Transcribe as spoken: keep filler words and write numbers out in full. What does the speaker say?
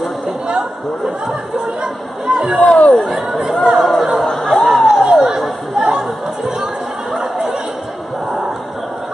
Whoa!